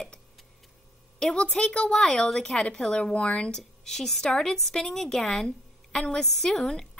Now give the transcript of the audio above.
It will take a while, the caterpillar warned. She started spinning again and was soon